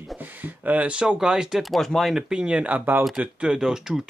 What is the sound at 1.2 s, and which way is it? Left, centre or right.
Speech, centre.